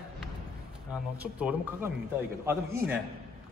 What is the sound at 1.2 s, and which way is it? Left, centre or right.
Speech, centre.